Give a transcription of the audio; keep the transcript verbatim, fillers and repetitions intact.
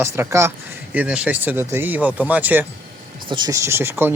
Astra K jeden sześć C D T I w automacie, sto trzydzieści sześć koni.